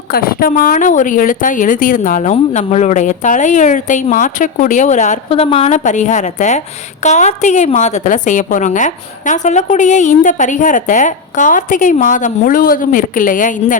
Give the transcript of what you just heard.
கஷ்டமான ஒரு எழுத்தாக எழுதியிருந்தாலும் நம்மளுடைய தலையெழுத்தை மாற்றக்கூடிய ஒரு அற்புதமான பரிகாரத்தை கார்த்திகை மாதத்தில் செய்ய போகிறோங்க. நான் சொல்லக்கூடிய இந்த பரிகாரத்தை கார்த்திகை மாதம் முழுவதும் இருக்கு இல்லையா, இந்த